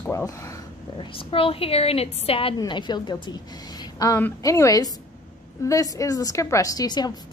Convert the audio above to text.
Squirrel. There's squirrel here, and it's sad, and I feel guilty. Anyways, this is the Scriptbrush. Do you see how